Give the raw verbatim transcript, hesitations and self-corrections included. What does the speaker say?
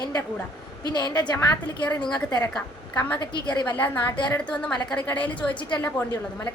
എന്റെ കൂടെ. പിന്നെ എന്റെ ജമാഅത്തിൽ കയറി നിങ്ങൾക്ക് തിരക്കാം. കമ്മക്കറ്റി കയറി വല്ല നാട്ടുകാരുടെ അടുത്ത് വന്ന് മലക്കറി കടയിൽ ചോദിച്ചിട്ടല്ല പോണ്ടിയുള്ളത്. മല.